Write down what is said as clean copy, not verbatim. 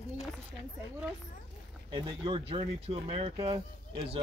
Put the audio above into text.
Niños estén seguros. And that your journey to America is